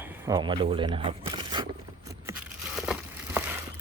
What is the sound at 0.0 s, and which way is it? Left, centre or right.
Speech, centre.